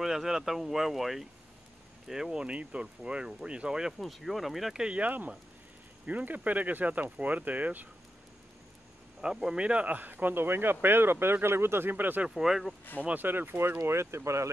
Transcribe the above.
Puede hacer hasta un huevo ahí. Qué bonito el fuego. Coño, esa valla funciona. Mira qué llama. Yo nunca esperé que sea tan fuerte eso. Ah, pues mira, cuando venga Pedro, a Pedro que le gusta siempre hacer fuego, vamos a hacer el fuego este para